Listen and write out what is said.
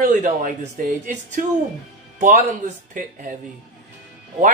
Really don't like this stage. It's too bottomless pit heavy. Why?